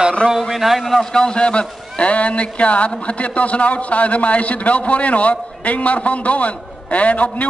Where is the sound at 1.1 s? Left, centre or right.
Left.